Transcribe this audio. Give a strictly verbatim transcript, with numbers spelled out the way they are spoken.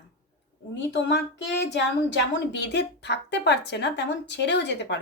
উনি তোমাকে যেমন যেমন বেঁধে থাকতে পারছে না, তেমন ছেড়েও যেতে পারবে।